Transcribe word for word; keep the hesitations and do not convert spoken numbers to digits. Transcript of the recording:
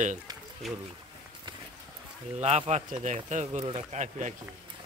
গরু লাফাচ্ছে, দেখ তো গরুটা কাঁপড়া কি।